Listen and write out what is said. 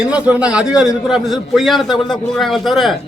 என்ன சொல்றாங்க, அதிகாரி இருக்கிறோம் அப்படின்னு சொல்லி பொய்யான தகவல் தான் கொடுக்குறாங்களே தவிர.